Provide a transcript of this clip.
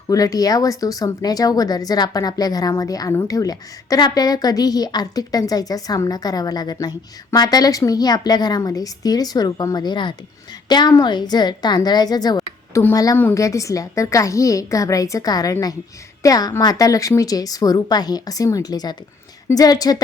उलट या वस्तू संपण्याच्या अगोदर जर आपण आपल्या घरामध्ये आणून ठेवल्या तर आपल्याला कधीही आर्थिक टंचाईचा सामना करावा लागत नाही. माता लक्ष्मी ही आपल्या घरामध्ये स्थिर स्वरूपामध्ये राहते. त्यामुळे जर तांदळाच्या जवळ तुम्हाला मुंग्या दिसल्या तर काही घाबरायचं कारण नाही, त्या माता लक्ष्मीचे स्वरूप आहे असे म्हटले जाते. जर छता